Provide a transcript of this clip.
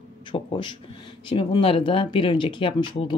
Çok hoş. Şimdi bunları da bir önceki yapmış olduğum